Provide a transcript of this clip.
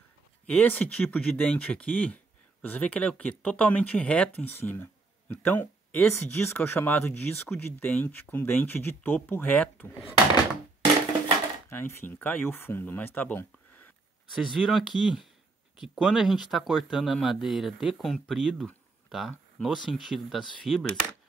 Esse tipo de dente aqui, você vê que ele é o quê? Totalmente reto em cima. Então, esse disco é o chamado disco de dente com dente de topo reto. Ah, enfim, caiu o fundo, mas tá bom. Vocês viram aqui que quando a gente está cortando a madeira de comprido, tá? No sentido das fibras,